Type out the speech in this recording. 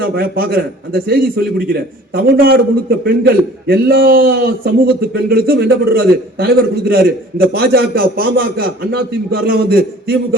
நான் பாக்குறேன். அந்த செய்தி சொல்லி முடிக்கிறேன். தமிழ்நாடு முழுக்க பெண்கள், எல்லா சமூகத்து பெண்களுக்கும் என்ன பண்றாரு தலைவர் கொடுக்கிறாரு. இந்த பாஜக, பாமக, அண்ணா திமுக எல்லாம் வந்து திமுக.